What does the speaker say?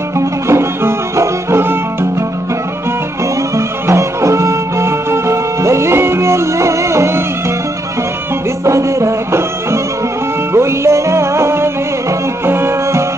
اللي بصدرك قل لنا من كم.